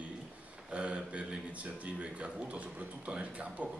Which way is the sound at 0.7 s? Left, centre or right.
Right.